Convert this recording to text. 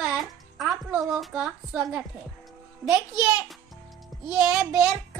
पर आप लोगों का स्वागत है। देखिए ये बेर।